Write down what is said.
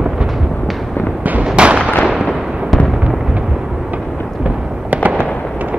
(no speech)